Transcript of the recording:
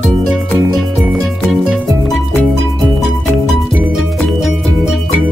(no speech)